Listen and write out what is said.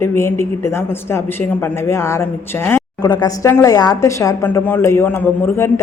வேண்டிக்கிட்டு தான் ஃபஸ்ட்டு அபிஷேகம் பண்ணவே ஆரம்பித்தேன். கூட கஷ்டங்களை யார்கிட்ட ஷேர் பண்ணுறோமோ இல்லையோ, நம்ம முருகன்கிட்ட.